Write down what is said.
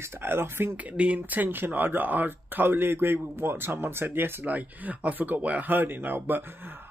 And I think the intention, I totally agree with what someone said yesterday. I forgot where I heard it now, but